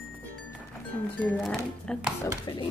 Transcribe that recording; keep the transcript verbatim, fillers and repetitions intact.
And do that. That's so pretty.